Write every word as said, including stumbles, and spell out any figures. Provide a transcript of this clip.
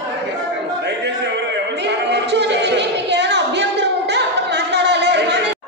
దయచేసి ఎవరు ఎవరి మీరు స్థానంలో కూర్చొని విని మీకు ఏమైనా అభ్యంతరం ఉంటే అప్పుడు మాట్లాడాలి.